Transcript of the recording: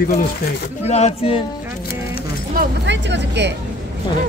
Con lo specchio. Grazie. 엄마, 엄마 사진 찍어줄게.